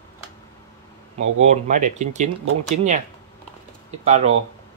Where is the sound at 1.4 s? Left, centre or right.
Right.